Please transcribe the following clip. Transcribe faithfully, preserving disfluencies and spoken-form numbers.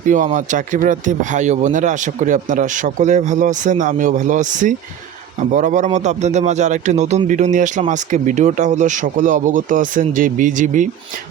প্রিয় আমার চাকরি প্রার্থী ভাই ও বোনেরা, আশা করি আপনারা সকলে ভালো আছেন, আমিও ভালো আছি। বরাবর মতো আপনাদের মাঝে আরেকটি নতুন ভিডিও নিয়ে আসলাম। আজকে ভিডিওটা হলো, সকলে অবগত আছেন যে বিজিবি।